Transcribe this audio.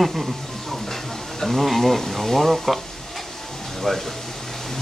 もう柔らか。やばいでしょ。